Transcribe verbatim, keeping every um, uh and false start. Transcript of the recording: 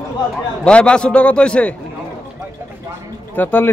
ভাই বাছুরটা কত হয়েছে? তেতাল্লিশ।